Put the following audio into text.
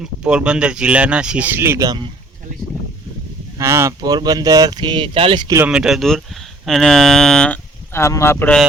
પોરબંદર જિલ્લાના સિસલી ગામમાં. હા, પોરબંદરથી 40 કિલોમીટર દૂર. અને આમ આપણે.